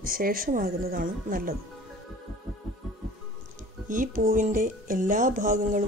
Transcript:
ശേഷമാകുന്നതാണ് നല്ലത്. ഈ പൂവിന്റെ എല്ലാ ഭാഗങ്ങളും.